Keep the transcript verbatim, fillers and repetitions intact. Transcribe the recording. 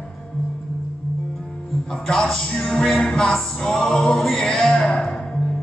I've got you in my soul, yeah.